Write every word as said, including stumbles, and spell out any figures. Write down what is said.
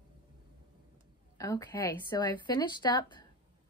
Okay, so I've finished up.